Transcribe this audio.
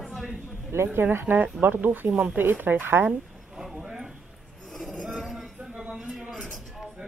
لكن إحنا برضو في منطقة ريحان.